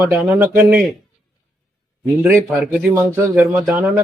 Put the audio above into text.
दाना न करणे. उंदरे फारकती मागतात घरमा दाना न.